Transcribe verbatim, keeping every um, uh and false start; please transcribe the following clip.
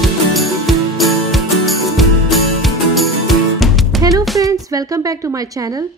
Hello friends, welcome back to my channel.